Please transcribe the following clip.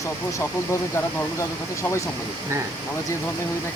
সকল ধর্মের যারা ধর্মযাজক আছে সবাই সম্মানিত। হ্যাঁ। আমরা যে ধর্মে হই না।